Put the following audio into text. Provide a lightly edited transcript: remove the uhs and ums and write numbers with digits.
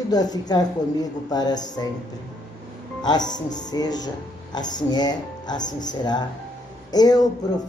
A ficar comigo para sempre. Assim seja, assim é, assim será. Eu,